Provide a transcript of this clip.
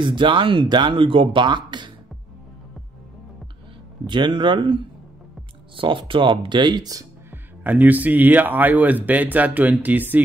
Is done. Then we go back, general, software updates, and you see here iOS beta 26.